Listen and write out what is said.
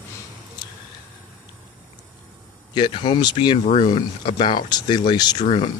Yet homes be in ruin, about they lay strewn.